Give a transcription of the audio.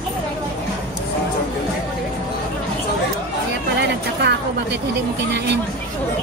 Kaya pala nagtaka ako bakit hindi mo kinain.